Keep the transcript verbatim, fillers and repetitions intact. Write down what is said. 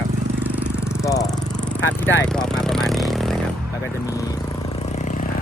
ก็ภาพที่ได้ก็ออกมาประมาณนี้นะครับ แล้วก็จะมี